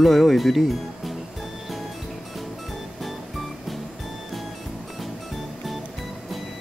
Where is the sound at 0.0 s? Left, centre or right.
Centre.